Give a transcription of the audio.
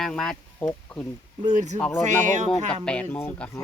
างมา 6 ขึ้น มื้ออื่น ออกรถมา 6 โมงกับ 8 โมงก็ฮ